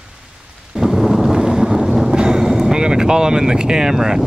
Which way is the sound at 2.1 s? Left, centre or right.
Right.